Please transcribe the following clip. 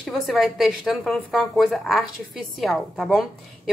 Que você vai testando pra não ficar uma coisa artificial, tá bom?